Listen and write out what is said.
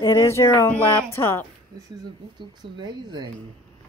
It is your own laptop. This looks amazing.